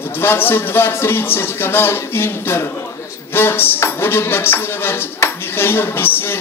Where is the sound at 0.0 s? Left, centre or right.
Left.